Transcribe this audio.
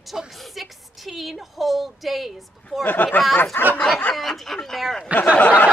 Took 16 whole days before he asked for my hand in marriage.